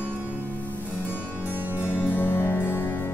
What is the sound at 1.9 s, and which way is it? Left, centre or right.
Music, left.